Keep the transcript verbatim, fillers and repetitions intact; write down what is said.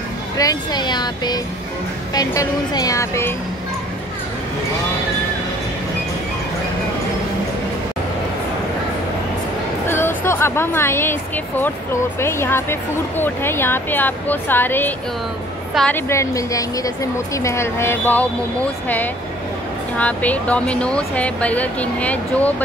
Trends है यहाँ पे, पेंटालून्स है यहाँ पे। तो दोस्तों अब हम आए हैं इसके फोर्थ फ्लोर पे। यहाँ पे फूड कोर्ट है। यहाँ पे आपको सारे आ, सारे ब्रांड मिल जाएंगे, जैसे मोती महल है, वाव मोमोज है, यहाँ पे डोमिनोज है, बर्गर किंग है। जो।